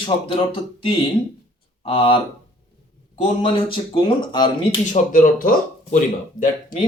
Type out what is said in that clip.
শব্দের অর্থ 3, আর কোণ মানে হচ্ছে কোণ, আর মিতি শব্দের অর্থ পরিমাপ। That mean.